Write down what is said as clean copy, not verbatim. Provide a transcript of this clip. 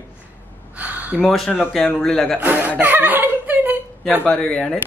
ഇമോഷണലൊക്കെ ഞാൻ ഉള്ളിൽ അടക്കി ഞാൻ പറയുകയാണ്.